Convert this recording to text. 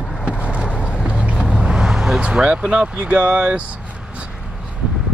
It's wrapping up, you guys.